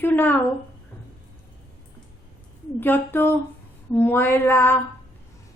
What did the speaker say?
নাও, যত ময়লা।